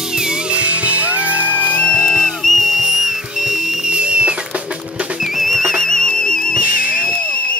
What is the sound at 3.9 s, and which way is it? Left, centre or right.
Music, right.